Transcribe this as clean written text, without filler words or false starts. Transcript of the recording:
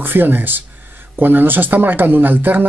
Instrucciones. Cuando nos está marcando una alterna,